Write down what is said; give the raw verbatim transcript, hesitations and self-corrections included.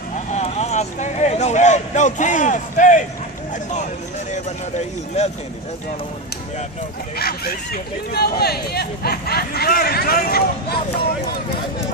Uh-uh, uh-uh, stay. Hey, stay. No, no, no, King. Uh-uh, stay. I just wanted to let everybody know that he was left-handed. That's all I wanted to do. Yeah, I know, but they, they shift. They You know what? Yeah. You ready, Jay?